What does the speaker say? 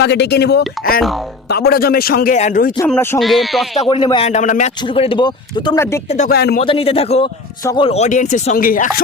ডেকে নেবো অ্যান্ড বাবর আজমের সঙ্গে অ্যান্ড রোহিত শর্মার সঙ্গে টসটা করে নেবো অ্যান্ড আমরা ম্যাচ শুরু করে দেবো। তো তোমরা দেখতে থাকো অ্যান্ড মজা নিতে থাকো সকল অডিয়েন্সের সঙ্গে।